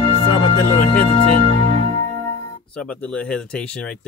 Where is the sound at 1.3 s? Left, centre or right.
Right.